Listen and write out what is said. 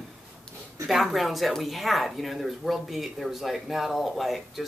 backgrounds that we had. You know, there was world beat, there was like metal, like just.